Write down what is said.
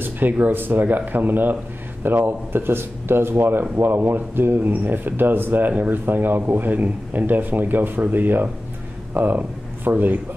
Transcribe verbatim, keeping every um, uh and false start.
Pig roast that I got coming up, that all that this does what I, what I want it to do, and if it does that and everything, I'll go ahead and, and definitely go for the uh, uh, for the.